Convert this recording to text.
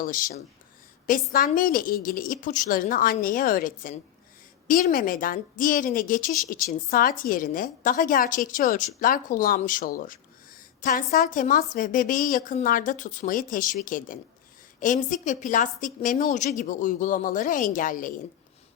Çalışın. Beslenme ile ilgili ipuçlarını anneye öğretin. Bir memeden diğerine geçiş için saat yerine daha gerçekçi ölçütler kullanmış olur. Tensel temas ve bebeği yakınlarda tutmayı teşvik edin. Emzik ve plastik meme ucu gibi uygulamaları engelleyin.